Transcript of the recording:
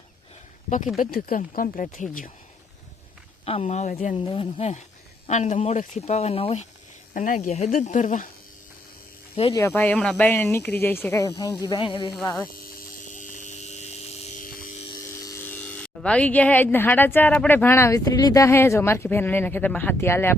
બાકી બધું કામ કમ્પ્લીટ થઈ ગયું. આમાં હવે ધ્યાન દેવાનું હે. આને તો મોડેકથી પાવાના હોય અને ગયા હે દૂધ ભરવા. જોઈ લ્યો ભાઈ, હમણાં બાયણે નીકળી જાય છે, કઈ ભાઈજી બાયણે બેસવા આવે. વાગી ગયા હે આજના 4:30. આપણે ભાણા વિસરી લીધા હે. જો મારખી ભાઈને લઈને ખેતરમાં હાથી હાલે.